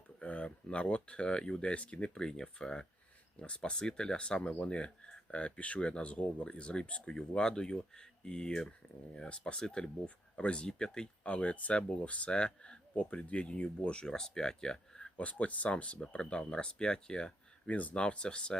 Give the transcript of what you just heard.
Народ іудейський не прийняв Спасителя, саме вони пішли на зговор із римською владою, і Спаситель був розіп'ятий, але це було все по предведенню Божою розп'яття. Господь сам себе предав на розп'яття, Він знав це все.